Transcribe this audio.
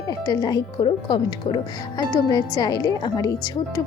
একটা লাইক করো, কমেন্ট করো। আর তোমরা চাইলে আমার এই ছোট্ট